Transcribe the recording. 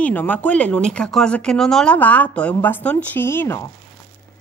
Ma quella è l'unica cosa che non ho lavato, è un bastoncino.